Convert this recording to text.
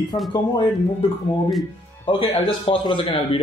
From Kommo-a, we move to Kommo-o. Okay, I'll just pause for a second. I'll be